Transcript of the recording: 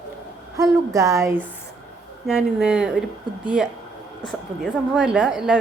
Hello guys, ഞാനിന്ന് ഒരു പുതിയ സംഭവമല്ല, എല്ലാവരും.